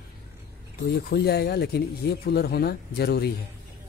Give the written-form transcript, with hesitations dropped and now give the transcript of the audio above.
तो ये खुल जाएगा, लेकिन ये पुलर होना ज़रूरी है।